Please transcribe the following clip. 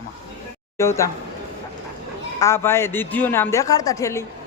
જોતા આ ભાઈ દીધીઓ ને આમ દેખાડતા ઠેલી.